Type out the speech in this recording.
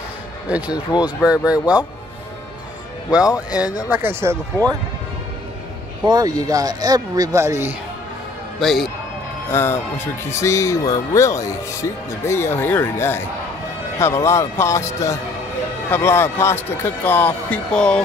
Mentions rules very, very well. Well, and like I said before, you got everybody late. Which you can see, we're really shooting the video here today. Have a lot of pasta. Have a lot of pasta cook-off people.